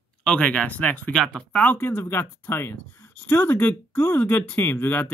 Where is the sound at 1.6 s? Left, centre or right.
Left.